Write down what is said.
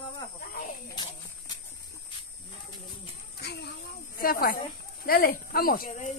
Se fue. Dale, vamos.